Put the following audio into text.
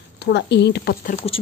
थोड़ा ईंट पत्थर कुछ।